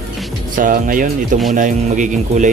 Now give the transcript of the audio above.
Sa ngayon, ito muna yung magiging kulay.